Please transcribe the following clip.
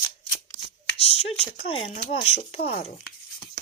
Що чекає на вашу пару?